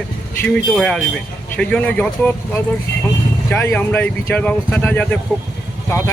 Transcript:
সীমিত হয়ে আসবে। সেই জন্য যত তত চাই আমরা এই বিচার ব্যবস্থাটা যাতে খুব তাড়াতাড়ি।